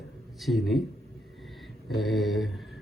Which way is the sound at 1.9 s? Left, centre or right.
Centre.